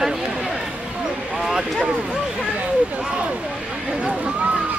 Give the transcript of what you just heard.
あーって言ったけど。